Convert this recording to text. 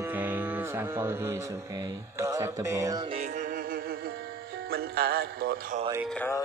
Okay, the sound quality is okay, acceptable. មិនអាចបកថយក្រោយ។